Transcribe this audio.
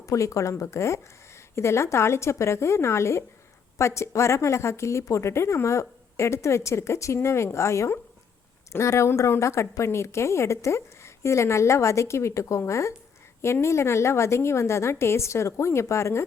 புளிக்குழம்புக்கு. இதெல்லாம் தாளித்த பிறகு 4 பச்சை வரமிளகாய் கிள்ளி போட்டுட்டு நம்ம எடுத்து வச்சுருக்க சின்ன வெங்காயம் நான் ரவுண்ட் ரவுண்டாக கட் பண்ணியிருக்கேன். எடுத்து இதில் நல்லா வதக்கி விட்டுக்கோங்க. எண்ணெயில் நல்லா வதங்கி வந்தால் தான் டேஸ்ட் இருக்கும். இங்கே பாருங்கள்,